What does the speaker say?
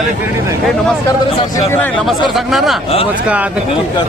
हे नमस्कार तरी सांगशील की नाही? नमस्कार सांगणार ना? नमस्कार.